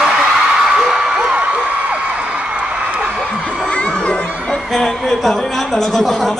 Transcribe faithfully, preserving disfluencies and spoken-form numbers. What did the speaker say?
โอเคนี่ตอนนี้นะแต่ละคนเตรียมพร้อม